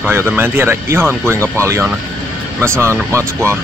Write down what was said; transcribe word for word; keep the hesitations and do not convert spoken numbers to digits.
Joten mä en tiedä ihan, kuinka paljon mä saan matskua.